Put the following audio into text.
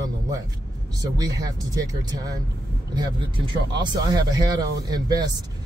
On the left. So we have to take our time and have good control. Also, I have a hat on and vest.